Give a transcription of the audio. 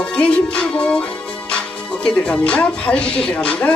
어깨 힘 풀고 어깨 들어갑니다. 발부터 들어갑니다.